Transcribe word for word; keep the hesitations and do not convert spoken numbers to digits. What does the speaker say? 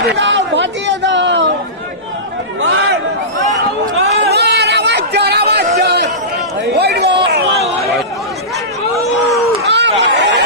দাও, ফাটিয়ে দাও। আবার চার, আবার চার।